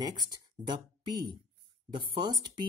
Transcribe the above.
Next, the P. The first P